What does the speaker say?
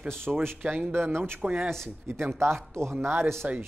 Pessoas que ainda não te conhecem e tentar tornar essas